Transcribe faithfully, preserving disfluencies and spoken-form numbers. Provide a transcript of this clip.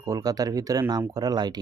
কলকাতার ভিতরে নাম করা লাইটিং।